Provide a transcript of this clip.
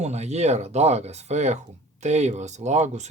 Руна, Єра, Дагас, Феху, Тейвас, Лагус.